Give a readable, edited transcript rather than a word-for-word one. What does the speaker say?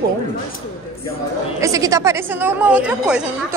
Bom. Esse aqui tá parecendo uma outra coisa, não tô